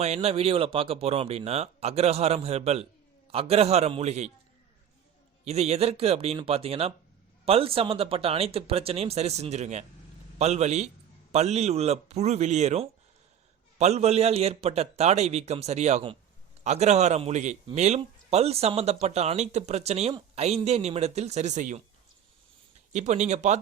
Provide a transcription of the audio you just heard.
என்ன வீடியோவில் பார்க்க போகிறோம் அப்படின்னா, அக்ரஹாரம் ஹெர்பல் அக்ரஹாரம் மூலிகை. இது எதற்கு அப்படின்னு பார்த்தீங்கன்னா, பல் சம்மந்தப்பட்ட அனைத்து பிரச்சனையும் சரி செஞ்சிருங்க. பல்வலி, பல்லில் உள்ள புழு வெளியேறும், பல்வலியால் ஏற்பட்ட தாடை வீக்கம் சரியாகும். அக்ரஹார மூலிகை. மேலும் பல் சம்பந்தப்பட்ட அனைத்து பிரச்சனையும் 5 நிமிடத்தில் சரி செய்யும். இப்போ நீங்கள் பார்த்து.